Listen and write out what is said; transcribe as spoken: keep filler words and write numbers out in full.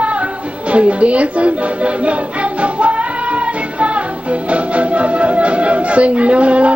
Are you dancing? Sing no, no, no.